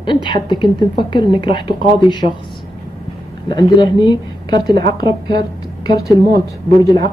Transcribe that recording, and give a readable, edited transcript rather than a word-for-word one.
أنت حتى كنت مفكر أنك راح تقاضي شخص. عندنا هني كارت العقرب، كارت الموت، برج العقرب.